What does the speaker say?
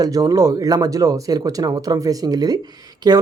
జోన్లో ఇళ్ల మధ్యలో సేల్కి వచ్చిన ఉత్తరం ఫేసింగ్ ఇల్లు ఇది. కేవలం.